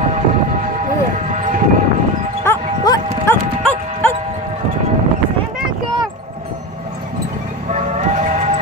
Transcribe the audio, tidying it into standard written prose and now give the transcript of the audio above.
Yeah. Oh, what? Oh, oh, oh! Stand back, car.